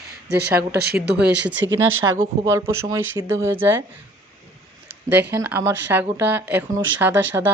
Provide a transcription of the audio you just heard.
যে সাগুটা সিদ্ধ হয়ে এসেছে কিনা। সাগু খুব অল্প সময় সিদ্ধ হয়ে যায়। দেখেন আমার সাগুটা এখনও সাদা সাদা।